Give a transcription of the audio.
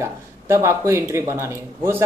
तब आपको एंट्री बनानी है। हो।